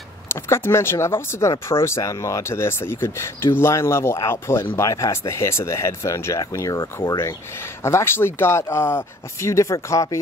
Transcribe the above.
I forgot to mention, I've also done a ProSound mod to this that you could do line level output and bypass the hiss of the headphone jack when you're recording. I've actually got a few different copies.